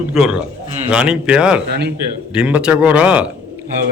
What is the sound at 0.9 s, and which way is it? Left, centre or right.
A man's voice, centre.